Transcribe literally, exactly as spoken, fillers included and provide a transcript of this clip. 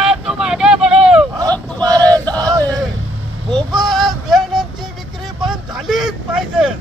तुम आगे बढ़ो, हम तुम्हारे साथ हैं. बोगस बियाणांची विक्री बंद झालीच पाहिजे.